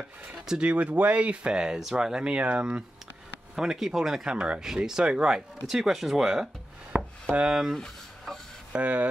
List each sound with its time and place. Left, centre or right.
0.5 s speech: centre
7.2 s speech: centre
7.5 s speech: centre
8.7 s speech: right